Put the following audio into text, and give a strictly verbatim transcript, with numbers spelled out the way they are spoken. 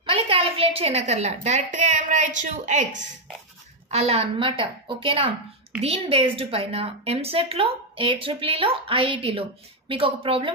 మళ్ళీ క్యాలిక్యులేట్ చేయనక్కర్లా, డైరెక్ట్గా ఏం రాయొచ్చు? ఎక్స్, అలా అన్నమాట. ఓకేనా? దీని బేస్డ్ పైన ఎంసెట్లో, ఏ ట్రిపుల్ఈలో, ఐఐటిలో మీకు ఒక ప్రాబ్లం.